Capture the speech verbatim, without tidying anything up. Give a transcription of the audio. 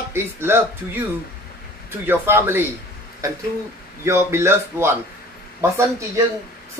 Is love to you, to your family and to your beloved one. បើសិនជាយើង។